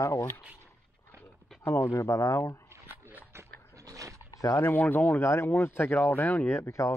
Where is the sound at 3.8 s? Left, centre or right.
Right.